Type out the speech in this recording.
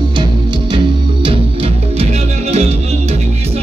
You know that little thing we saw?